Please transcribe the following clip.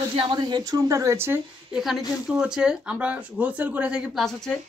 যে আমাদের হেড শোরুমটা রয়েছে এখানে কিন্তু হচ্ছে আমরা হোলসেল করে থাকি, প্লাস হচ্ছে।